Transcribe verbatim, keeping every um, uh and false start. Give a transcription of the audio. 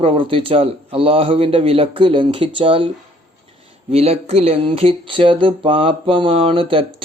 പ്രവർത്തിച്ചാൽ, അള്ളാഹുവിന്റെ വിലക്ക് ലംഘിച്ചാൽ, വിലക്ക് ലംഘിച്ചത് പാപമാണ്, തെറ്റാണ്.